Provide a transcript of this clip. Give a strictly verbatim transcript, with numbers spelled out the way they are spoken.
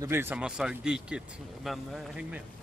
Det blir så här massa geekigt, men eh, häng med.